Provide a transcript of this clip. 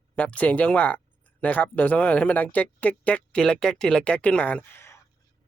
แบบเสียงจังหวะนะครับแบบสมมติให้มันดังแก๊กแก๊กแก๊กทีละแก๊กทีละแก๊กขึ้นมา